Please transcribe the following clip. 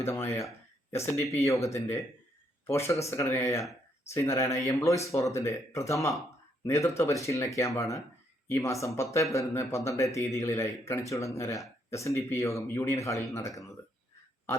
സ്ഥാപിതമായ SNDP യോഗത്തിന്റെ പോഷക സംഘടനയായ ശ്രീനാരായണ എംപ്ലോയീസ് ഫോറത്തിന്റെ പ്രഥമ നേതൃത്വ പരിശീലന ക്യാമ്പാണ് ഈ മാസം 10, 11, 12 തീയതികളിലായി കണിച്ചുകുളങ്ങര SNDP യോഗം യൂണിയൻ ഹാളിൽ നടക്കുന്നത്.